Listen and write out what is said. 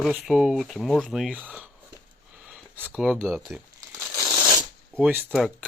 Використовувати, можна їх складати. Ось так.